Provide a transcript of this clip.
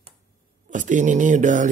Pasti ini udah.